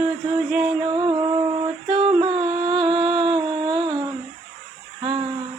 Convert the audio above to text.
শুধু যেন তোমার।